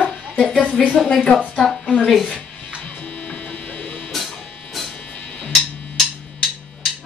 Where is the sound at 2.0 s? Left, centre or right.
Centre.